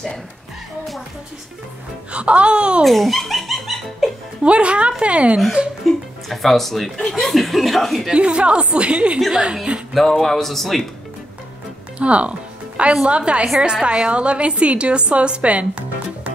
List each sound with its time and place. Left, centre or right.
2.1 s a woman's voice: right
2.8 s dog: centre
4.4 s a woman's voice: right
6.2 s speech: centre
8.1 s a woman's voice: right
9.9 s speech: centre
12.0 s a woman's voice: right